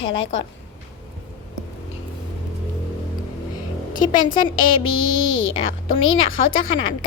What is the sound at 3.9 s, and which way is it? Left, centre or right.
Speech, left.